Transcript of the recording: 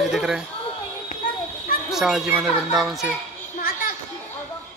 ये देख रहे हैं शाह जी मंदिर वृंदावन से।